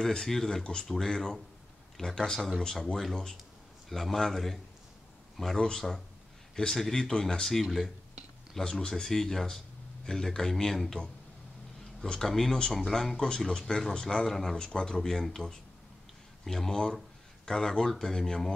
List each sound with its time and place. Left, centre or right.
0.0 s speech: centre
5.6 s speech: centre
8.5 s speech: centre
12.0 s speech: centre
13.5 s speech: centre